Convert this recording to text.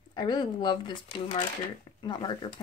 I really love this blue marker, not marker, pen.